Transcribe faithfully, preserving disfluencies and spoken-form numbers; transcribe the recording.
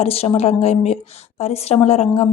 పరిశ్రమల రంగం పరిశ్రమల రంగం.